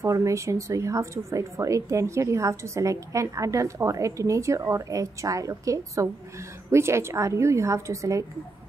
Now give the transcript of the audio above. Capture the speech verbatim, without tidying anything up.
Information, so you have to wait for it. Then here you have to select an adult or a teenager or a child. Okay, so which age are you? You have to select.